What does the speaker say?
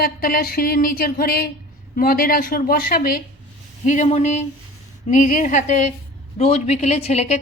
একতলা সিঁড়ির নিচের ঘরে মদের আসর বসাবে। হিরোমণি নিজের হাতে রোজ বিকেলে ছেলেকে।